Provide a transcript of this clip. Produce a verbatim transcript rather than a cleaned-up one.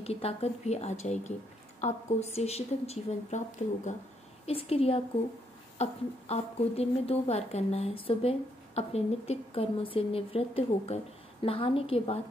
की ताकत भी आ जाएगी। आपको श्रेष्ठतम जीवन प्राप्त होगा। इस क्रिया को अप, आपको दिन में दो बार करना है। सुबह अपने नित्य कर्मों से निवृत्त होकर नहाने के बाद।